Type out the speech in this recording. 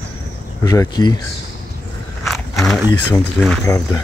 Rzeki. I są tutaj naprawdę.